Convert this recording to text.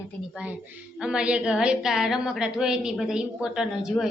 તેની પાસે. અમારી એક હલકા રમકડા હોય જ નહીં, બધા ઇમ્પોર્ટન્ટ જ હોય.